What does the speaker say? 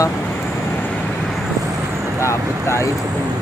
Abot tayo sa.